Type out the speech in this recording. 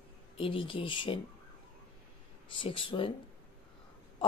Irrigation. Sixth one.